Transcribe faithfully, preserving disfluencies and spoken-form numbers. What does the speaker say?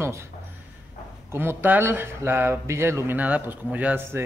Como tal, la Villa Iluminada, pues como ya se